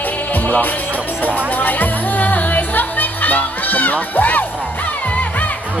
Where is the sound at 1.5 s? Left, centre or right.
Left.